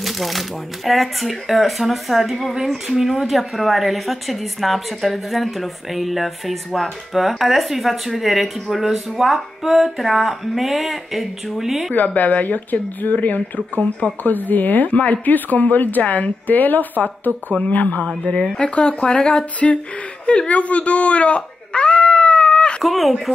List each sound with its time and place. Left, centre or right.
0.0 s speech: centre
11.9 s speech: left
20.2 s a sound: left
22.8 s speech: centre